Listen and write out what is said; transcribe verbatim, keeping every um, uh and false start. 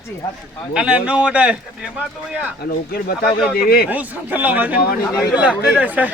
અને ન ઓડાય. અને ઉકેલ બતાવ કે દેવી. હું સંતલા પાવાની દેવી.